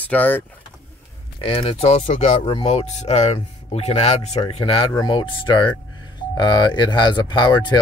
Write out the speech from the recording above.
Start, and it's also got remotes. We can add, sorry, can add remote start. It has a power tail.